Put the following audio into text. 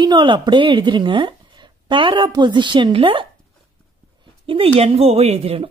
Phenol அப்படியே எழுதிருங்க. பேரா பொசிஷனில் இந்த NOவை எழுதிடணும்.